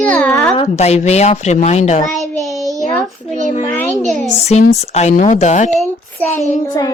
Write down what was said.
Up by way of reminder, by way of reminder, since I know that since I know.